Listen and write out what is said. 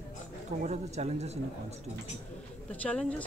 So what are the challenges in your constituency? The challenges